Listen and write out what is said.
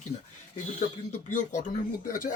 কিনা। এগুলোটা কিন্তু পিওর কটনের মধ্যে আছে।